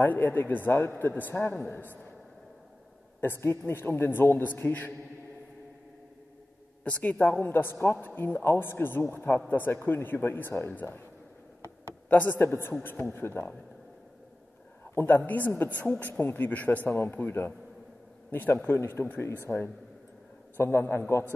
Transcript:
Weil er der Gesalbte des Herrn ist. Es geht nicht um den Sohn des Kisch. Es geht darum, dass Gott ihn ausgesucht hat, dass er König über Israel sei. Das ist der Bezugspunkt für David. Und an diesem Bezugspunkt, liebe Schwestern und Brüder, nicht am Königtum für Israel, sondern an Gott.